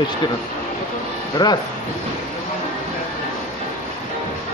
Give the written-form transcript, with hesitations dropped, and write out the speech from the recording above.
14. Раз.